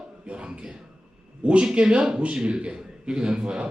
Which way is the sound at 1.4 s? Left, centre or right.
Right.